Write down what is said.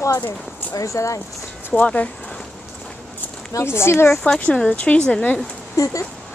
Water. Or is that ice? It's water. You can see the reflection of the trees in it.